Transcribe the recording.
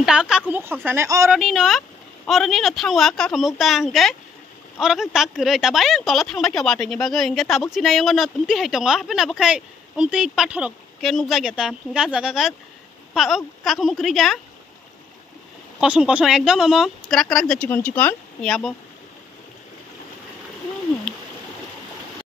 Ta kakumuk khoksanai oroni no, oroni no thangwa kakumuk ta hingke oro khe tak kwrwi tabuk ayang tola thangbaikha watwi ni bagwi hingke tabuk chini ayang no umtwi hai tongo hapheno abo khai umtwi pathor rok khe nukjakya ta hingke ah jaga khe kakumuk kwrwi da kosom kosom ekdom omo kwrak kwrak ja chikon chikon yabo.